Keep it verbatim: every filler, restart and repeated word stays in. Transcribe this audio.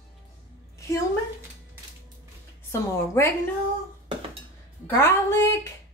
Cumin, some more oregano, garlic.